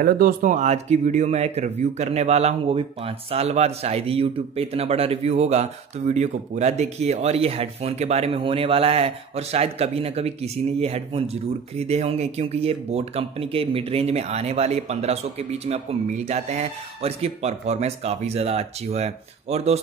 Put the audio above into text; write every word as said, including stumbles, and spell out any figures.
Hello दोस्तों, आज की वीडियो में एक रिव्यू करने वाला हूं, वो भी पाँच साल बाद। शायद ही यूट्यूब पे इतना बड़ा रिव्यू होगा, तो वीडियो को पूरा देखिए। और ये हेडफोन के बारे में होने वाला है और शायद कभी ना कभी किसी ने ये हेडफोन ज़रूर खरीदे होंगे, क्योंकि ये बोट कंपनी के मिड रेंज में आने वाले पंद्रह सौ के बीच में आपको मिल जाते हैं और इसकी परफॉर्मेंस काफ़ी ज़्यादा अच्छी हुआ है। और दोस्तों।